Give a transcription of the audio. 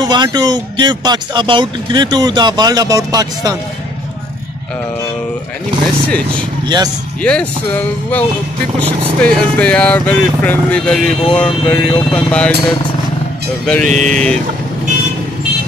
Want to give to the world about Pakistan? Any message? Yes. Yes, well, people should stay as they are, very friendly, very warm, very open-minded, very.